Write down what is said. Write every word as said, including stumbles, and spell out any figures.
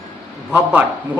ভাববার।